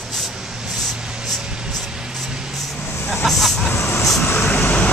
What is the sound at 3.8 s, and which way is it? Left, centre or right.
Vehicle, left.